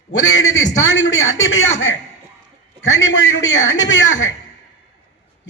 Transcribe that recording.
உதயநிதி ஸ்டாலினுடைய அடிமையாக, கனிமொழியினுடைய அடிமையாக.